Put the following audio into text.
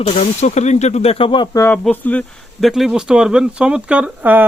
টাকা। আমি চোখের রিংটা একটু দেখাবো, আপনারা বসলে দেখলেই বুঝতে পারবেন। চমৎকার।